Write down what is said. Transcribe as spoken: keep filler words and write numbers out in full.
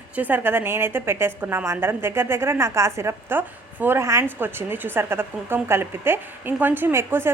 చూసారు కదా, నేనైతే పెట్టేసుకున్నాము అందరం. దగ్గర దగ్గర నాకు ఆ సిరప్తో ఫోర్ హ్యాండ్స్కి వచ్చింది. చూసారు కదా, కుంకుమ కలిపితే ఇంకొంచెం ఎక్కువసేపు.